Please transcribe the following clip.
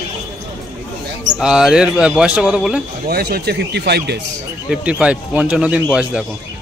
আর এর বয়সটা কত বললে? বয়স হচ্ছে 55 ডেজ। 55, 55 দিন বয়স দেখো।